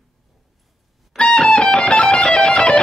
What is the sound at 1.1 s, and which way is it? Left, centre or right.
Music, centre.